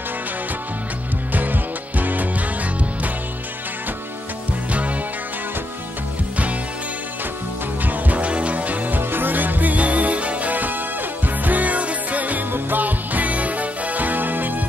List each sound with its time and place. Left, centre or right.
1.3 s music: right
4.6 s music: right
7.8 s music: right